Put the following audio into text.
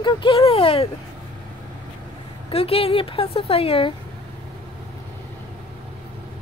Go get it! Go get your pacifier.